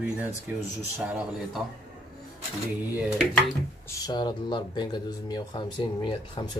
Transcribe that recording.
بينات كيوجدوا الشعرة غليطه اللي هي هادي الشعرة ديال 40 كدوز 150 100.